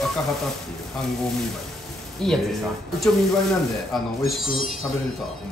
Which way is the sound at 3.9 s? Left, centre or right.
Centre.